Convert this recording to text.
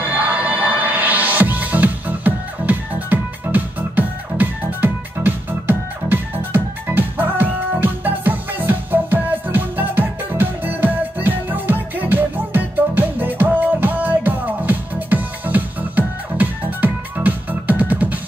(no speech)